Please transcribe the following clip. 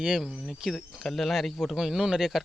நிற்கிது. கல்லெல்லாம் இறக்கி போட்டிருக்கோம். இன்னும் நிறைய.